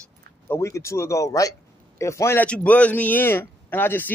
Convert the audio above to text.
a week or two ago, right? It's funny that you buzzed me in and I just see.